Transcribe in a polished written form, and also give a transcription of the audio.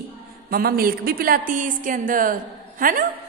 मम्मा milk भी पिलाती है इसके अंदर, है ना।